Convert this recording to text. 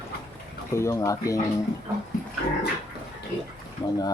Ito yung aking mga